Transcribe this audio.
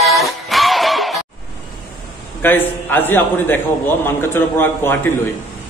Guys, আজি আপুনি দেখা পাব মানকাচৰৰ পৰা গুৱাহাটীলৈ।